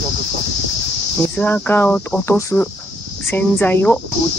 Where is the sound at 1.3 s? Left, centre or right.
Centre.